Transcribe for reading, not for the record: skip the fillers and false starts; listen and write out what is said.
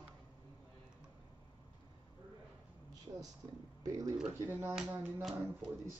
Justin Bailey, rookie to 999 for the